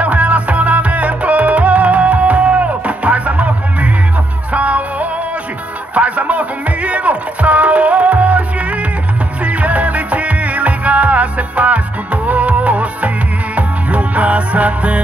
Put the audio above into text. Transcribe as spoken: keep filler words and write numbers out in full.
Relacionamento. Faz amor comigo só hoje. Faz amor comigo só hoje. Se ele te ligar, cê faz com doce. E o passatempo.